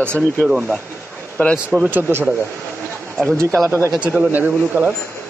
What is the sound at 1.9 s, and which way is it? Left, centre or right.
Speech, right.